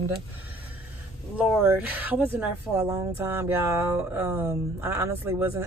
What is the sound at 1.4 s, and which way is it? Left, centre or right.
Speech, centre.